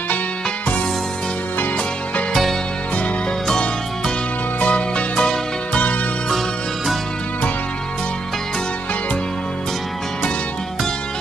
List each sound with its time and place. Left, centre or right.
4.6 s music: left